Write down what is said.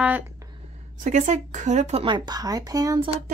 So I guess I could have put my pie pans up